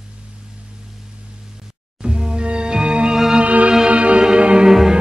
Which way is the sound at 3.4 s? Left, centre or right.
Right.